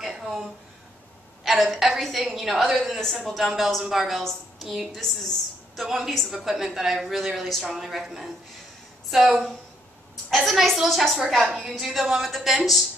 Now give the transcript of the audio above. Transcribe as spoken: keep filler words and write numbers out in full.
At home. Out of everything, you know, other than the simple dumbbells and barbells, you, this is the one piece of equipment that I really, really strongly recommend. So, as a nice little chest workout, you can do the one with the bench.